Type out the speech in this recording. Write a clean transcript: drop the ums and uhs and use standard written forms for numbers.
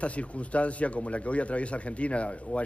Circunstancia como la que hoy atraviesa Argentina o